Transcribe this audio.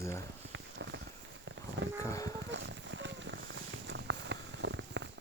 Ya. Harika.